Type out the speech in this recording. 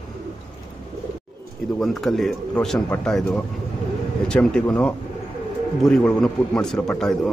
ಇದು ಒಂದು ಕಲ್ಲಿ ರೋಷನ್ ಪಟ್ಟ. ಇದು HMTಗೂ ಬೂರಿಗಳಿಗೂ ಪುಟ್ ಮಾಡಿಸಿರೋ ಪಟ್ಟ ಇದು.